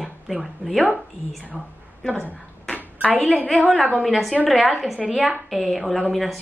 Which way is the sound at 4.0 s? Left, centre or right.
Centre.